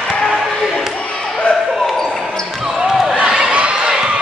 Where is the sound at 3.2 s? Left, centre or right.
Right.